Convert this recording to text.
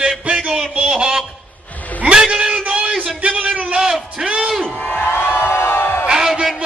A big old mohawk. Make a little noise and give a little love to Albin.